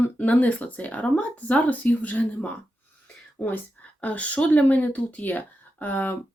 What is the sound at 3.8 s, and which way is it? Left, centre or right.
Speech, left.